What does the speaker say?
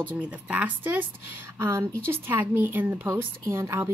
To me the fastest. You just tag me in the post and I'll be